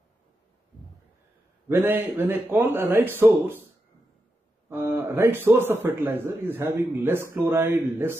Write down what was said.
When I call a right source of fertilizer is having less chloride, less